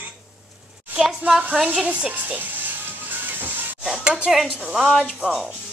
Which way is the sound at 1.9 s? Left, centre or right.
Right.